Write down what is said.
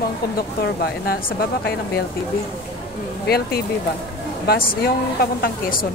Ang conductor ba, sa baba kayo ng BLTB. BLTB ba? Bus, yung papuntang Quezon.